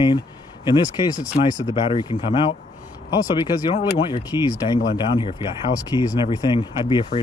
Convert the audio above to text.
In this case, it's nice that the battery can come out. Also, because you don't really want your keys dangling down here. If you got house keys and everything, I'd be afraid.